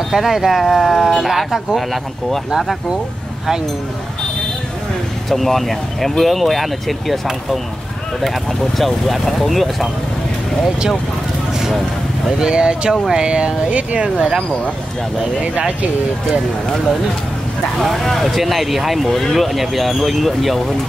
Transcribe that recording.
Cái này là lá thang cố. À, lá thang cố à? Lá thang cố, hành. Trông ngon nhỉ. Em vừa ngồi ăn ở trên kia xong không? Ở đây ăn thang cố trâu, vừa ăn thang cố ngựa xong. Đấy, trâu. Vâng. Bởi vì trâu này ít người ta mổ lắm. Dạ vâng. Bởi cái giá trị tiền của nó lớn. Ở trên này thì hay mổ ngựa nhỉ, vì là nuôi ngựa nhiều hơn.